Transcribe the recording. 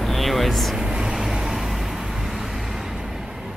Anyways.